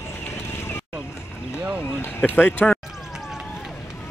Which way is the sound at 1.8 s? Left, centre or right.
Left.